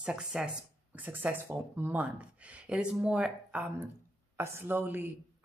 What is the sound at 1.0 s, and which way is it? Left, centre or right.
Speech, right.